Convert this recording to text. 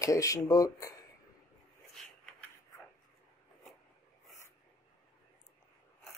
Book.